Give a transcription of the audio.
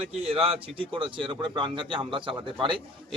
কি এরা চিঠি করেছে, এর উপরে প্রাণঘাতী হামলা চালাতে পারে।